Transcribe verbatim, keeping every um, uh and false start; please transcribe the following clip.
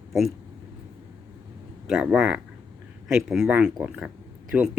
ผม กะว่า ให้ผมว่างก่อนครับ ช่วง